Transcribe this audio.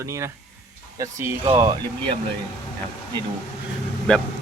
ตัวนี้นะ จัดซีก็เลี่ยมๆเลยนะครับให้ดู แบบ